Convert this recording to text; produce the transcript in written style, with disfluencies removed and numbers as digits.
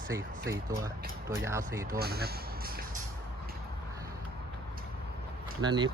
สี่ตัว ตัวยาวสี่ตัวนะครับ ด้านนี้